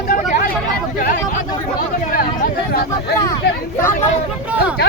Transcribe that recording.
ಗೊಬ್ಬರ.